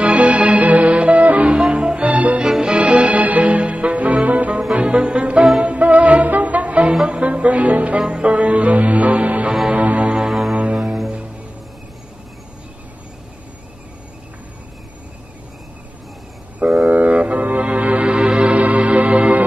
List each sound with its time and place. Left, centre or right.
0.0 s music: right
1.5 s music: right
2.4 s music: right
5.6 s music: right
7.1 s brass instrument: right
8.1 s music: right
10.2 s music: centre
16.6 s vehicle: centre
17.1 s music: right